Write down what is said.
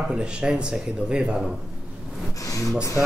Quelle scienze che dovevano dimostrare.